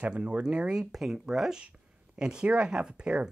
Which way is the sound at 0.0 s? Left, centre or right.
Right.